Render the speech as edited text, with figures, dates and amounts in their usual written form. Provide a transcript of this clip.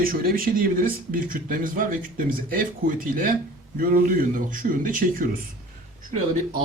Şöyle bir şey diyebiliriz. Bir kütlemiz var ve kütlemizi F kuvvetiyle görüldüğü yönde, bak şu yönde çekiyoruz. Şuraya da bir